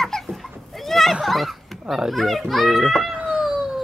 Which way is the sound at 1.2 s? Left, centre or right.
Centre.